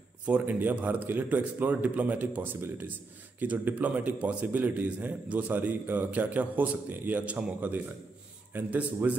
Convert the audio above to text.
For India, Bharat के लिए, to explore diplomatic possibilities, कि जो डिप्लोमेटिक पॉसिबिलिटीज़ हैं वो सारी क्या क्या हो सकती हैं, ये अच्छा मौका दे रहा है। And this visit